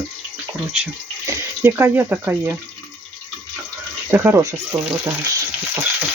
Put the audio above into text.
Коротше, яка є, така є. Це хороша сковорода, типа що.